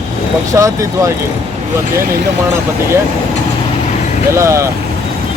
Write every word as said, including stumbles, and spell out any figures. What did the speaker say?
ಪಕ್ಷಾತೀತವಾಗಿ ಇವತ್ತೇನು ಹಿಂದೂ ಮಹಾಗಣಪತಿಗೆ ಎಲ್ಲ.